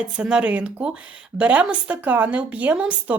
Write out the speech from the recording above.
На ринку. Беремо стакани об'ємом 100.